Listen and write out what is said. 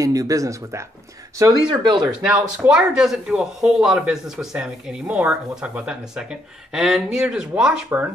In new business with that. So these are builders. Now, Squier doesn't do a whole lot of business with Samick anymore, and we'll talk about that in a second. And neither does Washburn.